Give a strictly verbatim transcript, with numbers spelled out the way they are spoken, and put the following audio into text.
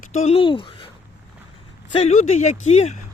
То ну, це люди, які.